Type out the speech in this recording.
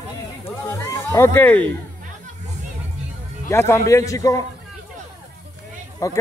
Ok. ¿Ya están bien, chicos? Ok.